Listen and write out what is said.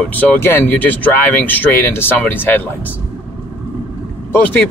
So again, you're just driving straight into somebody's headlights. Those people.